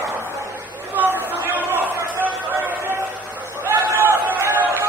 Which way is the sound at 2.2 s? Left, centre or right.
Right.